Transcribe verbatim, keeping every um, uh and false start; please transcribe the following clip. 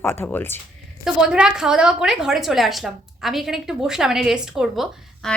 কথা বলছি। তো বন্ধুরা, খাওয়া দাওয়া করে ঘরে চলে আসলাম। আমি এখানে একটু বসলাম, মানে রেস্ট করব। আর।